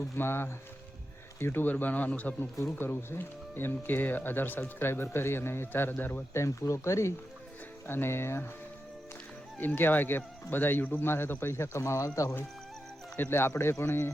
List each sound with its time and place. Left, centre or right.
0.2 s speech: left
2.7 s speech: left
6.4 s speech: left
7.9 s speech: left
9.6 s speech: left
13.1 s speech: left